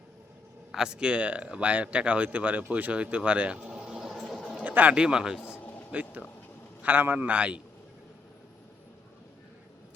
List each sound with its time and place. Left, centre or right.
0.7 s speech: centre
3.8 s a sound: centre
4.6 s speech: right